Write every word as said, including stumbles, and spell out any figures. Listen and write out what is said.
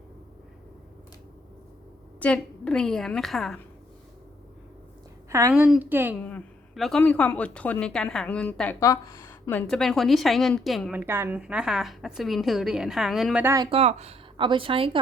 เจ็ดเหรียญค่ะ หาเงินเก่ง แล้วก็มีความอดทนในการหาเงิน แต่ก็เหมือนจะเป็นคนที่ใช้เงินเก่งเหมือนกันนะคะอัศวินถือเหรียญหาเงินมาได้ก็เอาไปใช้กับ